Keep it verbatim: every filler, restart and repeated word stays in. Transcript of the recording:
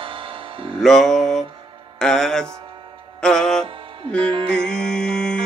Lord, as I live.